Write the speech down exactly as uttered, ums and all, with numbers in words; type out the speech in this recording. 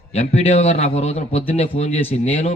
MPDO గారు నాకు రోజున పొద్దున్నే ఫోన్ చేసి నేను.